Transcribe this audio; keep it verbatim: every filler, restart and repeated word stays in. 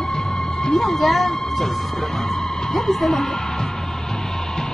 Mira, ya. Échale sus cremas. ¿Ya viste dónde?